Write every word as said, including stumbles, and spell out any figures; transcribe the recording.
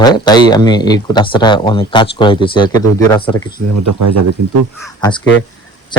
হয়, তাই আমি এই রাস্তাটা অনেক কাজ করাইতেছি আর কি। যদিও রাস্তাটা কিছুদিনের মধ্যে হয়ে যাবে, কিন্তু আজকে।